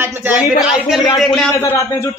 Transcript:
में चाहे फिर आईपीएल में देख लें आप। नजर आते हैं जो।